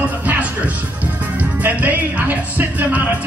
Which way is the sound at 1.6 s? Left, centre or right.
Right.